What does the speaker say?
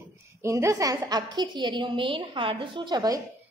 In the sense, આખી થિયરીનો main હાર્દ શું છે ભાઈ?